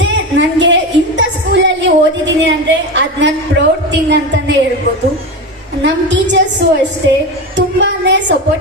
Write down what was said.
ನನಗೆ ಇಂಥ ಸ್ಕೂಲಲ್ಲಿ ಓದಿದ್ದೀನಿ ಅಂದರೆ ಅದು ನನ್ನ ಪ್ರೌಡ್ ಥಿಂಗ್ ಅಂತಲೇ ಹೇಳ್ಬೋದು. ನಮ್ಮ ಟೀಚರ್ಸು ಅಷ್ಟೇ, ತುಂಬಾ ಸಪೋರ್ಟ್.